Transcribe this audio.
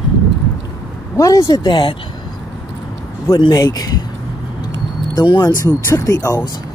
What is it that would make the ones who took the oath